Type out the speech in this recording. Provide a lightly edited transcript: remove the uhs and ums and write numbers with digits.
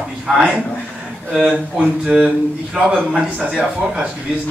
Nicht rein. Und ich glaube, man ist da sehr erfolgreich gewesen.